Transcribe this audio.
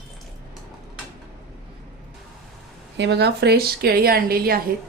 हे बघा, फ्रेश केळी आणलेली आहेत.